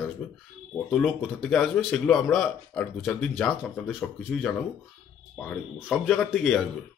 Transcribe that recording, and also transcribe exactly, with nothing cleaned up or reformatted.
আসবে। কত লোক কোথা থেকে আসবে সেগুলো আমরা আর দু চার দিন যাক, আপনাদের সব কিছুই জানাবো। পাহাড়ে সব জায়গার থেকেই আসবে।